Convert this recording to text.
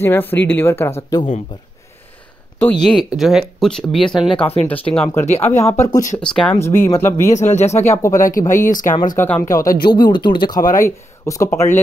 में free deliver करा सकते हो होम पर। तो ये जो है कुछ BSNL ने काफ़ी इंटरेस्टिंग काम कर दिया। अब यहाँ पर कुछ स्कैम्स भी, मतलब BSNL जैसा कि आपको पता है कि भाई ये स्कैमर्स का काम क्या होता है, जो भी उड़ते उड़ते खबर आई उसको पकड़।